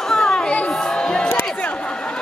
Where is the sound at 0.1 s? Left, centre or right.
Centre.